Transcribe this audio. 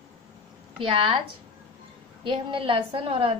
प्याज, ये हमने लहसुन और